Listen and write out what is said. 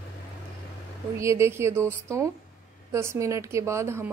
और ये देखिए दोस्तों, 10 मिनट के बाद हम।